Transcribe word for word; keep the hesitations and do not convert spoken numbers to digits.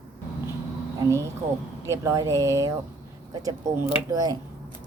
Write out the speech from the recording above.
อันนี้โขลกเรียบร้อยแล้ว ก็จะปรุงรสด้วย